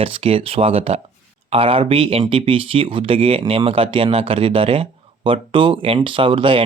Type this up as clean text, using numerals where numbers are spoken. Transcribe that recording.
ಗೆ ಸ್ವಾಗತ. RRB NTPC ಹುದ್ದೆಗೆ ನೇಮಕಾತಿಯನ್ನು ಕರೆದಿದ್ದಾರೆ. ಒಟ್ಟು 8,000.